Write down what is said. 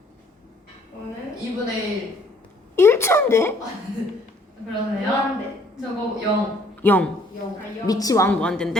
저는 2분의 1. 1차인데? 그러네요. 무한대. 저거 0. 0. 0. 아, 0. 밑이 왕 무한대인데?